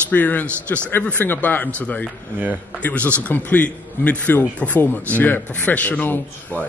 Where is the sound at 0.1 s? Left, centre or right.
Left.